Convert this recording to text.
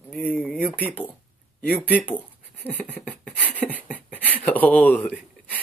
You people. You people. Holy.